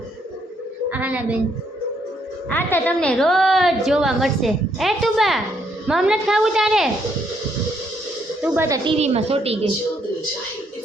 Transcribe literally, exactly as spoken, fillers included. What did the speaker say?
આના બેન, આ તો તમને રોજ જોવા મળશે. એ તુબા, મમ નથી ખાવું તારે? તુબા તો ટીવીમાં ચોટી ગઈ.